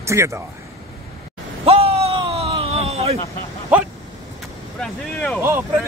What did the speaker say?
Together. Hi! Brasil! Oh, Brasil!